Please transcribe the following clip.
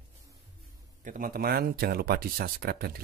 Oke teman-teman, jangan lupa di subscribe dan di